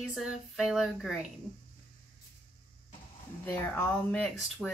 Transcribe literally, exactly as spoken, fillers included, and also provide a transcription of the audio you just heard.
Phthalo Green. They're all mixed with